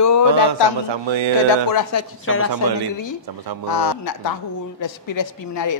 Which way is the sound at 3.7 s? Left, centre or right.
Left.